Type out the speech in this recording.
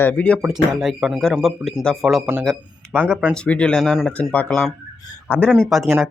Video பிடிச்சிருந்தா like பண்ணுங்கள், ரொம்ப பிடிச்சிருந்தா ஃபாலோ பண்ணுங்கள். வாங்க ஃப்ரெண்ட்ஸ், வீடியோவில் என்ன நடந்துச்சுன்னு பார்க்கலாம். அபிராமி பார்த்தீங்கன்னா.